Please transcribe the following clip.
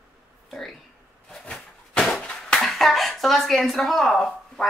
Three. So let's get into the haul. Why